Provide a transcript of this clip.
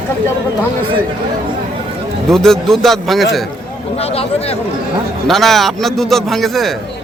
দুধ দাঁত ভাঙেছে? না না, আপনার দুধ দাঁত ভাঙেছে?